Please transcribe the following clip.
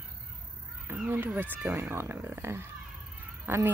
I wonder what's going on over there.